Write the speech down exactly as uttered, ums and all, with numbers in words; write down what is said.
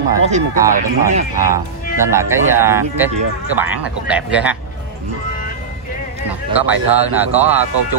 Có thêm một cái à, đúng rồi. À, nên là cái cái cái bảng này cũng đẹp ghê ha. Có bài thơ nè, có cô chú.